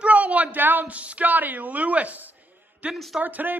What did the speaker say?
Throw one down, Scottie Lewis. Didn't start today,